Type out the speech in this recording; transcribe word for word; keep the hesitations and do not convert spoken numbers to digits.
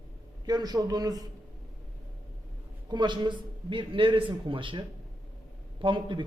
Görmüş olduğunuz kumaşımız bir nevresim kumaşı. Pamuklu bir